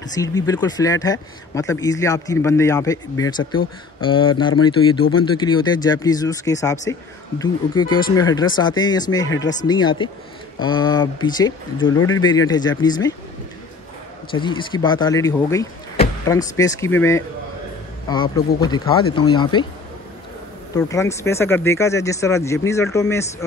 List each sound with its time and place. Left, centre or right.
0.1 s speech: centre
11.9 s speech: left
12.2 s speech: centre
14.3 s speech: centre
20.7 s speech: centre